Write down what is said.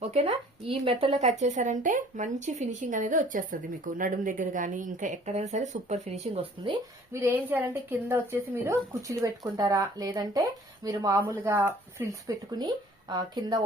ఓకేనా? ఈ మెథడ్లో కట్ చేశారంటే మంచి ఫినిషింగ్ అనేది వచ్చేస్తుంది మీకు. నడుము దగ్గర కానీ ఇంకా ఎక్కడైనా సరే సూపర్ ఫినిషింగ్ వస్తుంది. మీరు ఏం చేయాలంటే కింద వచ్చేసి మీరు కుర్చీలు పెట్టుకుంటారా, లేదంటే మీరు మామూలుగా ఫ్రిల్స్ పెట్టుకుని కింద.